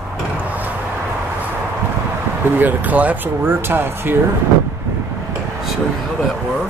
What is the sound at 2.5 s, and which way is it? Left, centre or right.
Speech, right.